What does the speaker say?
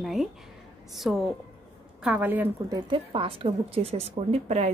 ఉన్నాయి. సో కావాలి అనుకుంటే అయితే ఫాస్ట్గా బుక్ చేసేసుకోండి. ప్రైస్.